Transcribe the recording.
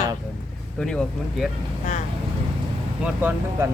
ตัวนี้ออก07 ค่ะ งวดก่อนคือกัน